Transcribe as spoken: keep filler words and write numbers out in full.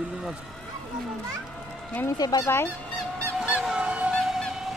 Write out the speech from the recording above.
Mimi, say bye-bye.